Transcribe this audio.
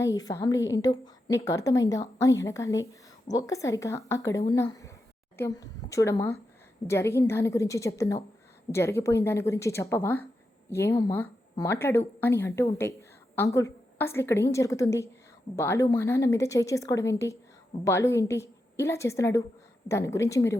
ఈ ఫ్యామిలీ ఏంటో నీకు అర్థమైందా అని అనగానే ఒక్కసారిగా అక్కడ ఉన్న సత్యం, చూడమ్మా, జరిగిన దాని గురించి చెప్తున్నావు, జరిగిపోయిన దాని గురించి చెప్పవా? ఏమమ్మా మాట్లాడు అని అంటూ ఉంటే, అంకుల్ అసలు ఇక్కడ ఏం జరుగుతుంది? బాలు మా నాన్న మీద చేయి చేసుకోవడం ఏంటి? బాలు ఏంటి ఇలా చేస్తున్నాడు? దాని గురించి మీరు